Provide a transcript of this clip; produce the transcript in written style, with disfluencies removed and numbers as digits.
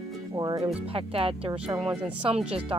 or it was pecked at. There were certain ones, and some just